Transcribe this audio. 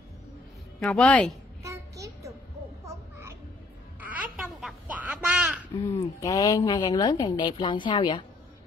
Ngọc ơi. Con kiếm được cụ phúc ở trong tập dạ ba. Ừ, càng ngày càng lớn càng đẹp là sao vậy?